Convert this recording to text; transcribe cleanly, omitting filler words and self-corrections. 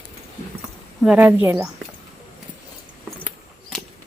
घरात गेला.